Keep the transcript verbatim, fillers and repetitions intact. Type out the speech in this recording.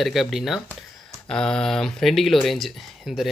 இருக்குது அப்படின்னா ரெண்டு கிலோ ரேஞ்சு. இந்த.